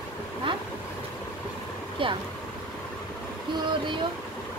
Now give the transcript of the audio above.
हाँ क्या, क्यों रो रही हो?